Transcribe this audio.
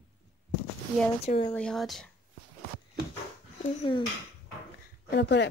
Yeah, that's really hard. I'm gonna put it.